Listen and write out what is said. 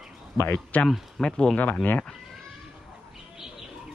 700 mét vuông các bạn nhé.